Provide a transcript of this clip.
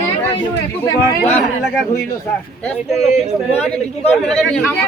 ডিব্ৰুগড়, গুৱাহাটীলৈকে ঘূৰিলোঁ ছাৰ। তেজপুৰ, লখিমপুৰ, গুৱাহাটী, ডিব্ৰুগড়।